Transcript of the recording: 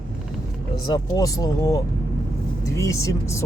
За послугу.